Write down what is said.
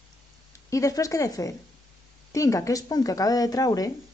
I després què he de fer? Tinc aquest punt que acabo de traure.